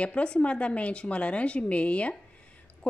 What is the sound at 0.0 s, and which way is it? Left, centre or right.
A woman's voice, left.